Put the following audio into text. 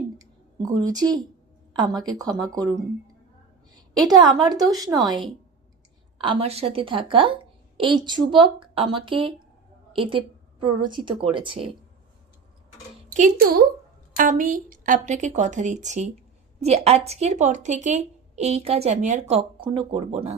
গুরুজি, আমাকে ক্ষমা করুন, এটা আমার দোষ নয়। আমার সাথে থাকা এই যুবক আমাকে এতে প্ররোচিত করেছে। কিন্তু আমি আপনাকে কথা দিচ্ছি যে আজকের পর থেকে এই কাজ আমি আর কখনো করব না।